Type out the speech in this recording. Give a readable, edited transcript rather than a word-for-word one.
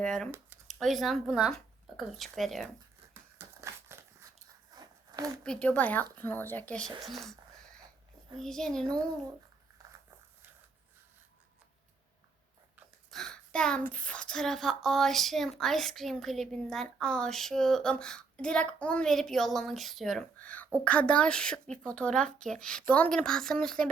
Seviyorum. O yüzden buna 9,5 veriyorum. Bu video bayağı uzun olacak, yaşadınız. Jennie ne olur. Ben bu fotoğrafa aşığım. Ice Cream klibinden aşığım. Direkt 10 verip yollamak istiyorum. O kadar şık bir fotoğraf ki. Doğum günü pastamın üstüne.